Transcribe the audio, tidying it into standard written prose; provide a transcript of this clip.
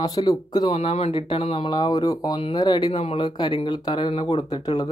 Look തോന്നാൻ വേണ്ടിയിട്ടാണ് നമ്മൾ ആ ഒരു 1.5 അടി നമ്മൾ കരിങ്കൽ തറ തന്നെ കൊടുത്തിട്ടുള്ളത്.